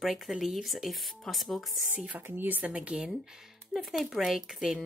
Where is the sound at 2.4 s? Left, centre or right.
Right.